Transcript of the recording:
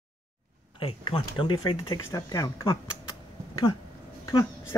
Hey, come on. Don't be afraid to take a step down. Come on. Come on. Come on. Step.